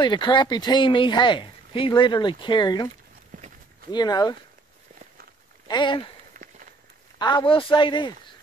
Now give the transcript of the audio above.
The crappy team he had, he literally carried them, you know. And I will say this.